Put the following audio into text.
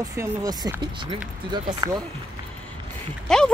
Eu filmo vocês. Vem tirar com a senhora. Eu